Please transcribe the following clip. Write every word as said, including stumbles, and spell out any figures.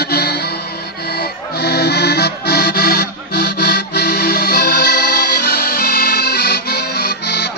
(no speech)